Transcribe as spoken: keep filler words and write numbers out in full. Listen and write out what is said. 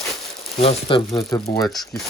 Następne te bułeczki.